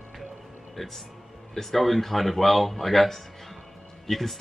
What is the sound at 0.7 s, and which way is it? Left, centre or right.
Speech, centre.